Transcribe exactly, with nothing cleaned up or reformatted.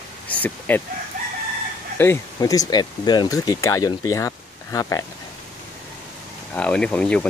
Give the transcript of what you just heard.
สิบเอ็ด เอ้ยวันที่สิบเอ็ดเดือนพฤศจิกายนปีห้าห้าแปด อ่าวันนี้ผมอยู่บน